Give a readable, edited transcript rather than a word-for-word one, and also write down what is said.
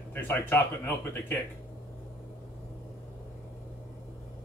Tastes like chocolate milk with a kick.